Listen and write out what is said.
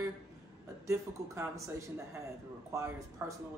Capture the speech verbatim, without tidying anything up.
A difficult conversation to have. It requires personal